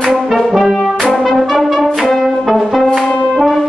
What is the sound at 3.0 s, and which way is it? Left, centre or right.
Brass instrument, left.